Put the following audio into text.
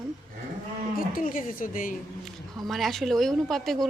2-3 KG তো দেই। মানে আসলে ওই অনুপাতে গরু।